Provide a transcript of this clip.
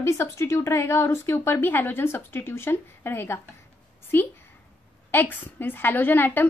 भी सब्सटीट्यूट रहेगा और उसके ऊपर भी हैलोजन सब्सटीट्यूशन रहेगा। See, X means halogen atom.